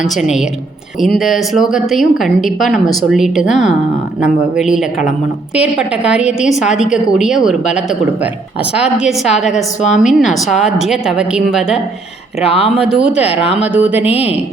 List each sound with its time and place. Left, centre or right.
0.1 s a woman's voice: centre
8.8 s a woman's voice: centre
9.9 s a woman's voice: left
10.2 s a woman's voice: centre
12.4 s speech: left
12.7 s a woman's voice: centre
13.2 s speech: left
13.6 s a woman's voice: centre